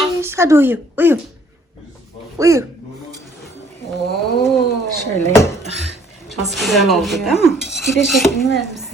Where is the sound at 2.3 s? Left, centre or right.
Centre.